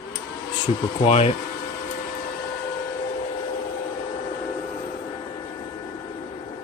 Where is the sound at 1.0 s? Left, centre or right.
Left.